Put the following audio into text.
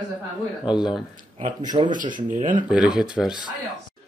Efendim, buyurun. Allah'ım 60 olmuştur şimdi değil mi? bereket versin. Alo.